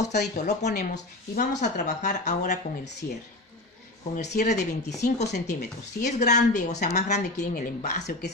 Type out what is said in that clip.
Costadito lo ponemos y vamos a trabajar ahora con el cierre. Con el cierre de 25 centímetros. Si es grande, o sea, más grande quieren el envase o qué.